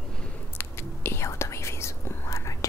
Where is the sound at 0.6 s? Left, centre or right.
Left.